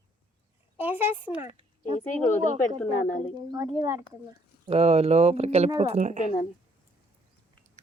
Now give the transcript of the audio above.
వేసేస్తున్నా. వేసి ఇక్కడ వదిలిపెడుతున్నాను. వదిలి పడుతున్నా. లోపలికి వెళ్ళిపోతున్నాయి. నాన్న.